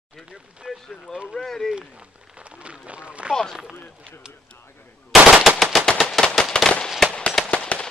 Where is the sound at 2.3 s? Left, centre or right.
Right.